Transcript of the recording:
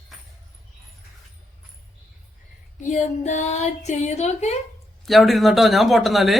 എന്താ ചെയ്തോക്കെ? ഞാൻ അവിടെ ഇരുന്നട്ടോ, ഞാൻ പോട്ടെന്നാല്.